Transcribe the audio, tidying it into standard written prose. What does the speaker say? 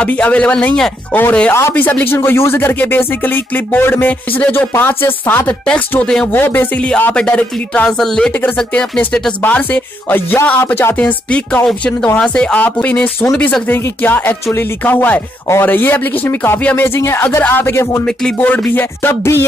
अभी अवेलेबल नहीं है। और आप इस एप्लीकेशन को यूज करके बेसिकली क्लिपबोर्ड में पिछले जो 5 से 7 टेक्स्ट होते हैं वो बेसिकली आप डायरेक्टली ट्रांसलेट कर सकते हैं अपने स्टेटस बार से, और या आप चाहते हैं स्पीक का ऑप्शन तो वहां से आप इन्हें सुन भी सकते हैं कि क्या एक्चुअली लिखा हुआ है। और ये एप्लीकेशन भी काफी अमेजिंग है। अगर आपके फोन में क्लिपबोर्ड भी है तब भी।